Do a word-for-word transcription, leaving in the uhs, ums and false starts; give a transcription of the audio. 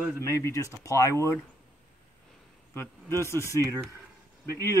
It may be just a plywood, but this is cedar. But either